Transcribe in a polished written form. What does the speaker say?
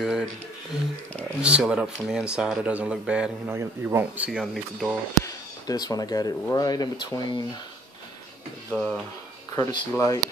Good. Seal it up from the inside. It doesn't look bad, and you know, you won't see underneath the door. But this one, I got it right in between the courtesy light.